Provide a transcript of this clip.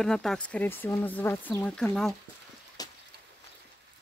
Наверное, так, скорее всего, называется мой канал.